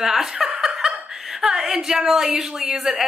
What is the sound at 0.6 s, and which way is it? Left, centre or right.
Laughter, centre.